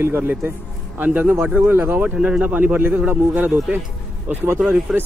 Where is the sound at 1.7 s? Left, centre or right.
Right.